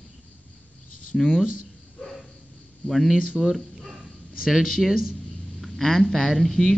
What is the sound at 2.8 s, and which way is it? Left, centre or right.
Speech, centre.